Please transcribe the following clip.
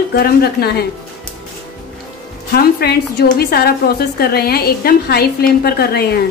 गर्म रखना है। हम फ्रेंड्स जो भी सारा प्रोसेस कर रहे हैं एकदम हाई फ्लेम पर कर रहे हैं।